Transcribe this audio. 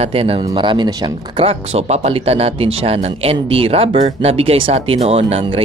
Natin na marami na siyang crack, so papalitan natin siya ng ND rubber na bigay sa atin noon ng.